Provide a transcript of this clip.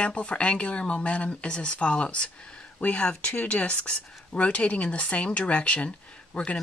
Example for angular momentum is as follows. We have two disks rotating in the same direction. We're going to